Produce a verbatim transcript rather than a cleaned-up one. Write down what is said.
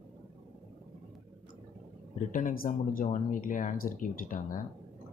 Written exam முடிஞ்ச one வீக்லேயே answer key விட்டுட்டாங்க.